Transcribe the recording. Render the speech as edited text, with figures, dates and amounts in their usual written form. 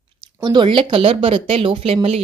ಒಂದು ಒಳ್ಳೆ ಕಲರ್ ಬರುತ್ತೆ ಲೋ ಫ್ಲೇಮಲ್ಲಿ.